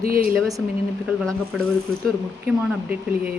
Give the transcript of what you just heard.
புதிய இலவச மின் இணைப்புகள் வழங்கப்படுவது குறித்து ஒரு முக்கியமான அப்டேட் வெளியாகிருக்கு.